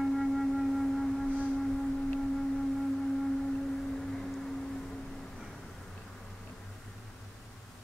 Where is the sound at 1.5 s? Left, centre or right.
Centre.